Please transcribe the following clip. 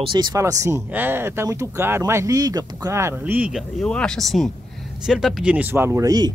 Vocês falam assim, tá muito caro, mas liga pro cara, liga. Eu acho assim, se ele tá pedindo esse valor aí,